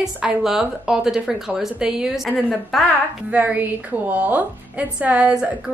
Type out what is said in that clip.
I love all the different colors that they use. And then the back, very cool. It says,